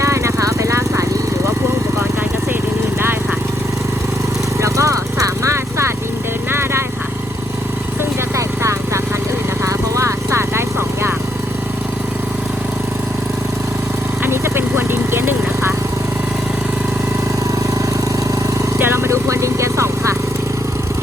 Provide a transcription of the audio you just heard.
ได้นะคะเอาไปลากสาลีหรือว่าพวกอุปกรณ์การเกษตรอื่นๆได้ค่ะ แล้วก็สามารถสาดดินเดินหน้าได้ค่ะ ซึ่งจะแตกต่างจากคันอื่นนะคะ เพราะว่าสาดได้สองอย่าง อันนี้จะเป็นพรวนดินเกียร์หนึ่งนะคะ เดี๋ยวเรามาดูพรวนดินเกียร์สองค่ะ